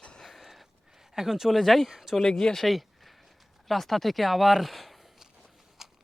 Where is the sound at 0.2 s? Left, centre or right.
Centre.